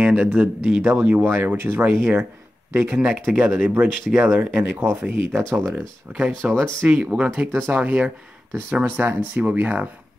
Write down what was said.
And the W wire, which is right here, they connect together, they bridge together, and they call for heat. That's all it is. Okay, so let's see. We're going to take this out here, this thermostat, and see what we have.